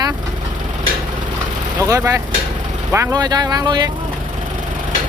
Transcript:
ยกขึ้นไป วางลงไอ้จอยวางลงอีก